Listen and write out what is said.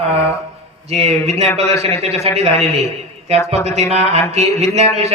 जे विज्ञान प्रदर्शन आहे त्याच्यासाठी झालेली आहे. त्याच पद्धतीनं आणखी विज्ञान विषय.